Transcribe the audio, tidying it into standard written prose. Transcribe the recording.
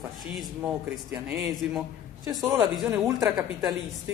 Fascismo, cristianesimo, c'è solo la visione ultracapitalistica.